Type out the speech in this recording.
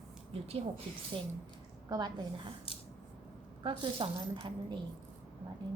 อยู่ที่ 60 เซนก็วัดเลยนะคะ ก็คือ2ไม้บรรทัดนั่นเอง วัด